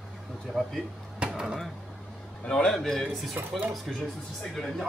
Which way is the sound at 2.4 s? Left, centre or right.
Centre.